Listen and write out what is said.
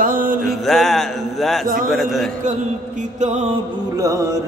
যা জিব্বার। الكتاب لا.